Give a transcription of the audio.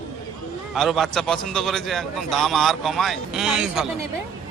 আরো বাচ্চা পছন্দ করেছে একদম, দাম আর কমায়। ভালো। নেবে।